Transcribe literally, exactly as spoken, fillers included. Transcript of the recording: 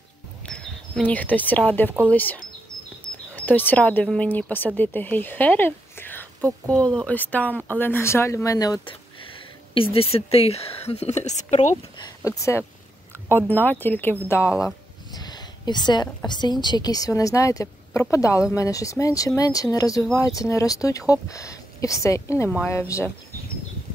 Мені хтось радив колись, хтось радив мені посадити гейхери по колу ось там, але, на жаль, у мене от із десяти спроб оце одна тільки вдала. І все, а всі інші якісь вони, знаєте, пропадали в мене щось менше, менше, не розвиваються, не ростуть, хоп, і все, і немає вже.